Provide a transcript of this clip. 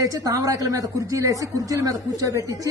తామరాకుల మీద కుర్చీలేసి కుర్చీల మీద కూర్చోబెట్టించి.